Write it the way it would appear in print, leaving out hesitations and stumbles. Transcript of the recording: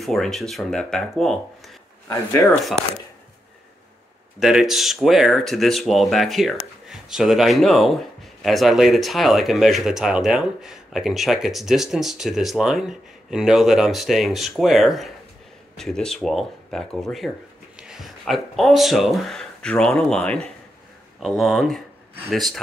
4 inches from that back wall. I verified that it's square to this wall back here, so that I know as I lay the tile, I can measure the tile down, I can check its distance to this line, and know that I'm staying square to this wall back over here. I've also drawn a line along this